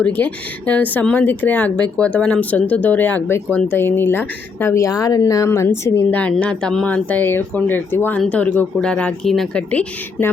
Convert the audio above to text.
ಅವರಿಗೆ ಸಂಬಂಧಿಕರೇ ಆಗಬೇಕು ಅಥವಾ ನಮ್ಮ ಸ್ವಂತದವರೇ ಆಗಬೇಕು ಅಂತ ಏನಿಲ್ಲ. ನಾವು ಯಾರನ್ನು ಮನಸ್ಸಿನಿಂದ ಅಣ್ಣ ತಮ್ಮ ಅಂತ ಹೇಳ್ಕೊಂಡಿರ್ತೀವೋ ಅಂಥವ್ರಿಗೂ ಕೂಡ ರಾಖಿನ ಕಟ್ಟಿ.